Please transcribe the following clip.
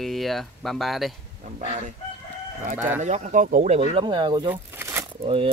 33 đi. 33 đi. Ở trên nó giót nó có củ đầy bự lắm nha cô chú. Rồi.